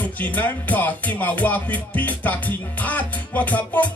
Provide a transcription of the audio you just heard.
In I'm part, him a walk with Peter King heart. What a bump.